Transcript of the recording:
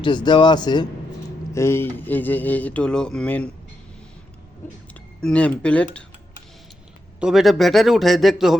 দেওয়া আছে। এই যে এটা হলো main name plate. তবে এটা ব্যাটারি উঠায় দেখতে হবে।